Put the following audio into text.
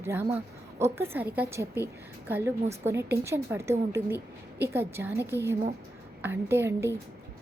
రామ ఒక్కసారిగా చెప్పి కళ్ళు మూసుకొని టెన్షన్ పడుతూ ఉంటుంది. ఇక జానకి ఏమో అంటే అండి.